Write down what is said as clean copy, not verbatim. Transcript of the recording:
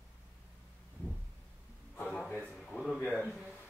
Koji je predsjednik udruge.